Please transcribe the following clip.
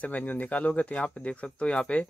Menu निकालोगे तो यहाँ पे देख सकते हो यहाँ पे।